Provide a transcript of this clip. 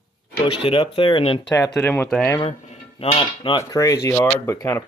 Pushed it up there and then tapped it in with the hammer. Not crazy hard, but kind of.